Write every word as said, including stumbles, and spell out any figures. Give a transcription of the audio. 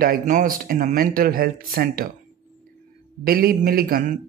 Diagnosed in a mental health center. Billy Milligan.